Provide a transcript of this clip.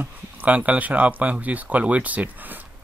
Collection of point which is called weight set.